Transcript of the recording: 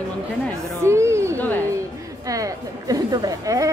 Montenegro? Sì! Dov'è? Dov'è?